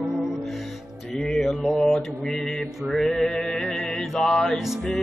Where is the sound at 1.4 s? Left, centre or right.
Centre.